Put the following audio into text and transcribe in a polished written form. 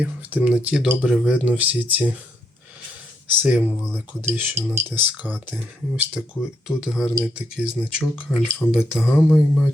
В темноті добре видно всі ці символи, куди що натискати. І ось таку, тут гарний такий значок альфа, бета, гамма, як бачите.